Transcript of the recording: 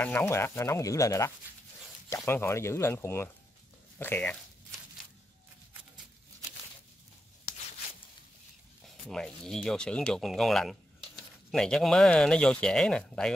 Nó nóng rồi đó, nó nóng dữ lên rồi đó. Chọc nó hồi nó dữ lên phùng nó khè. Mày vô xưởng chuột mình ngon lành. Cái này chắc mới nó vô trễ nè, tại.